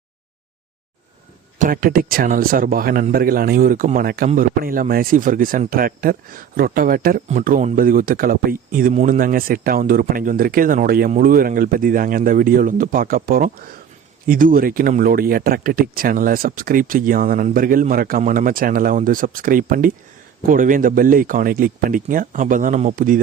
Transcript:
Tractor Tech channel சார்பாக நண்பர்கள் அனைவருக்கும் வணக்கம். விற்பனையில் Massey Ferguson tractor, rotavator மற்றும் 9 கொத்து கலப்பை, இது மூணு தாங்க செட்டாக வந்து விற்பனைக்கு வந்திருக்கு. இதனுடைய முழு விவரங்கள் பற்றி தாங்க இந்த வீடியோவில் வந்து பார்க்க போகிறோம். இது வரைக்கும் நம்மளுடைய டிராக்டர்டெக் சேனலை சப்ஸ்கிரைப் செய்யாத நண்பர்கள் மறக்காமல் நம்ம சேனலை வந்து சப்ஸ்கிரைப் பண்ணி கூடவே இந்த பெல் ஐக்கானை கிளிக் பண்ணிக்கங்க. அப்போ தான் நம்ம புதிதாக